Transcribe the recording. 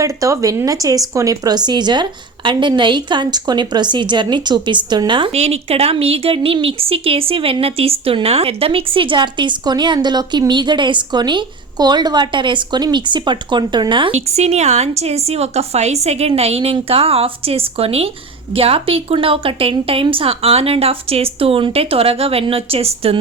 తో వెన్న చేసుకునే ప్రొసీజర్ అండ్ నెయ్యి కాంచుకునే ప్రొసీజర్ని చూపిస్తున్నా. నేను ఇక్కడ మీగడ్ని మిక్సీకేసి వెన్న తీస్తున్నా. పెద్ద మిక్సీ జార్ తీసుకొని అందులోకి మీగడ వేసుకొని కోల్డ్ వాటర్ వేసుకొని మిక్సీ పట్టుకుంటున్నా. మిక్సీని ఆన్ చేసి ఒక 5 సెకండ్ అయినాక ఆఫ్ చేసుకొని గ్యాప్ ఇవ్వకుండా ఒక 10 times on and of చేస్తూ ఉంటే త్వరగా వెన్న వచ్చేస్తుంది.